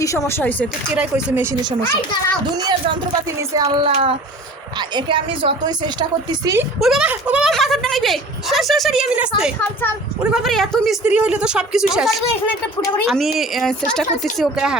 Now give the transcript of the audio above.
কি সমস্যা হয়েছে? তো কেরাই কইছে মেশিনের সমস্যা। দুনিয়ার যন্ত্রপাতি নিছে আল্লাহ। একে আমি যতই চেষ্টা করতেছি, ওই বাবা, ও বাবা, মাথা টাঙাইবে, শেষ শেষ সারিয়ে আমি আসতে। ওরে বাবা, এত মিস্ত্রি হইলে তো সবকিছু শেষ। আমি চেষ্টা করতেছি ওকে।